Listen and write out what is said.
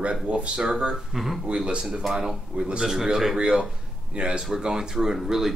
Redwolf server. Mm-hmm. We listen to vinyl. We listen to reel-to-reel. You know, as we're going through and really